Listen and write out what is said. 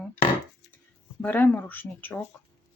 Беремо рушничок.